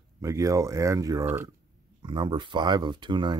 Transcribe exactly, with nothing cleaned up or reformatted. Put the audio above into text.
Miguel Andujar, number five of two ninety.